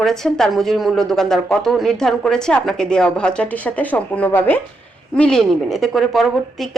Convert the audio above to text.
করেছেন তার মজুরি মূল্য দোকানদার কত নির্ধারণ করেছে আপনাকে দেওয়া ভাউচারটির সাথে সম্পূর্ণভাবে মিলিয়ে নেবেন। এতে করে পরবর্তী।